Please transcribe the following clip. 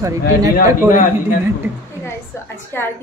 Sorry, ডিনারটা করে নি, ডিনারটা। গাইস, তো আজকে আর।